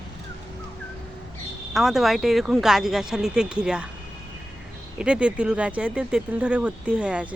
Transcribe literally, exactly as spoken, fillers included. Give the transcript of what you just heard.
আমাদের বাড়িটা এরকম গাছগাছালিতে ঘেরা। এটা তেঁতুল গাছ, এতে তেঁতুল ধরে ভর্তি হয়ে আছে।